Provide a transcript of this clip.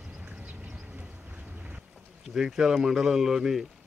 జగిత్యాల మండలంలోని